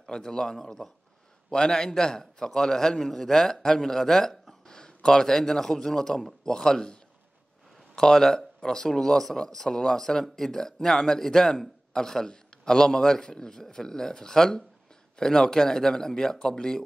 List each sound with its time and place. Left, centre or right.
0.0 s speech: centre